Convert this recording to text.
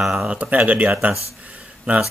Letaknya agak di atas. Nah,